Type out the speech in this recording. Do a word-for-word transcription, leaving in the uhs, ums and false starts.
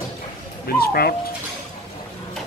Bean sprout.